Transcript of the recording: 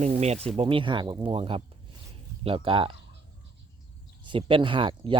1 เมตรสิบ่มีฮากบักม่วงครับ แล้วก็สิเป็นฮากย